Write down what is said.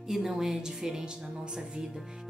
E não é diferente na nossa vida.